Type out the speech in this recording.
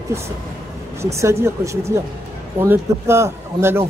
J'ai que ça à dire, quoi. Je veux dire, on ne peut pas, en allant